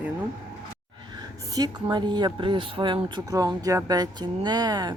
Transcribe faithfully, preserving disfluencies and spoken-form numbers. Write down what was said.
Сік Марія при своєму цукровому діабеті не.